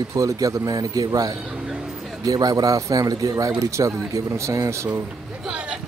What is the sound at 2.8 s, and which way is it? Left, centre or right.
Speech, right.